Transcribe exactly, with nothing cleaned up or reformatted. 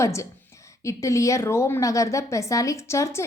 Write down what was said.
ಇಟಲಿಯ ರೋಮ್ ನಗರದ basilica church.